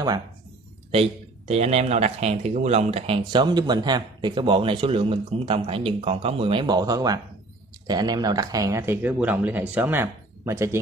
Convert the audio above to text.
Các bạn. Thì anh em nào đặt hàng thì cứ vui lòng đặt hàng sớm giúp mình ha. Thì cái bộ này số lượng mình cũng tầm khoảng chừng còn có mười mấy bộ thôi các bạn. Thì anh em nào đặt hàng thì cứ vui lòng liên hệ sớm ha. Mình sẽ chuyển.